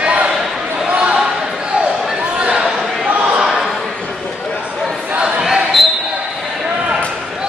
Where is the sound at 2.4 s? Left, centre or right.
Right.